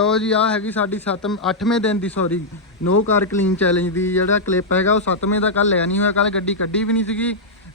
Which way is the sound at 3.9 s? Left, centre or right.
Centre.